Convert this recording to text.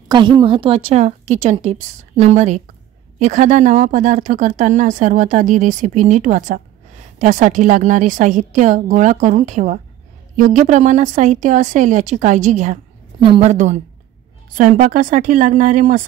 काही महत्त्वाच्या kitchen tips. Number 1, एखादा नवा पदार्थ करताना सर्वात आधी रेसिपी नीट वाचा. त्यासाठी लागणारे साहित्य गोळा करून ठेवा. योग्य प्रमाणात साहित्य असेल याची काळजी घ्या. नंबर 2, स्वयंपाकासाठी लागणारे मसाले.